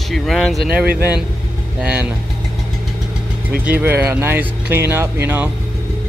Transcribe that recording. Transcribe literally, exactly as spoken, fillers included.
She runs and everything, and we give her a nice clean up, you know.